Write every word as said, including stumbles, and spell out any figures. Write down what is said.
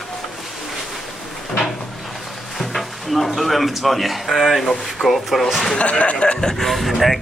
No, byłem w dzwonie. Ej, no po prostu.